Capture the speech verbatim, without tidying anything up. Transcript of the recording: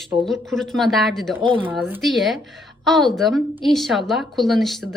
Olur. Kurutma derdi de olmaz diye aldım. İnşallah kullanışlıdır.